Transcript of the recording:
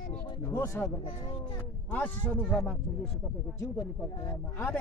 घोषणा गर्दछौँ। आशिष अनुग्रह माग्छौँ येशू तपाईँको जिउँदो अनि पवित्र नाममा। आमेन।